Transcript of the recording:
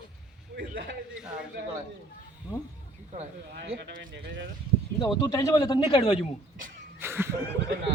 હમ? એ તો તું ટેન્શન લે, તને નહીં કાઢવા હું.